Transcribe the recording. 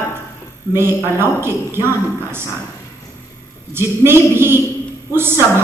में अलौकिक ज्ञान का सागर। जितने भी उस सभा।